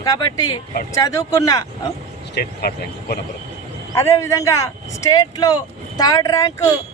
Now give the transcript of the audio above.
కాబట్టి చదువుకున్న అదేవిధంగా స్టేట్లో థర్డ్ ర్యాంకు.